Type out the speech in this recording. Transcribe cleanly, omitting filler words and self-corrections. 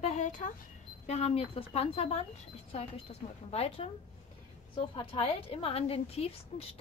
Behälter. Wir haben jetzt das Panzerband. Ich zeige euch das mal von weitem. So verteilt, immer an den tiefsten Stellen.